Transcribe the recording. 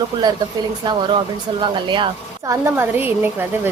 உள்ளுக்குள்ளே இருக்க ஃபீலிங்ஸ்லாம் வரும் அப்படின்னு சொல்லுவாங்க இல்லையா? ஸோ அந்த மாதிரி இன்னைக்கு வந்து.